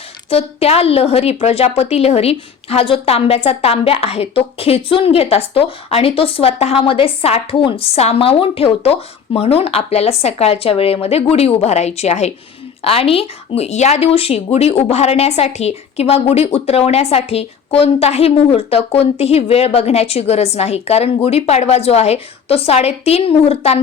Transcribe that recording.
तर त्या लहरी, प्रजापती लहरी हा जो तांब्याचा तांब्या आहे तो खेचून घेत असतो आणि तो स्वतःमध्ये साठवून सामावून ठेवतो. म्हणून आपल्याला सकाळच्या वेळेमध्ये गुढी उभारायची आहे. आणि या दिवशी गुढी उभारण्यासाठी किंवा गुढी उतरवण्यासाठी कोणताही मुहूर्त, कोणतीही वेळ बघण्याची गरज नाही, कारण गुढीपाडवा जो आहे तो 3.5 मुहूर्तां.